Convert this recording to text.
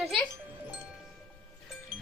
শেষ।